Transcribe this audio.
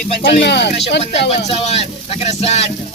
45, 1150, 55, 1160.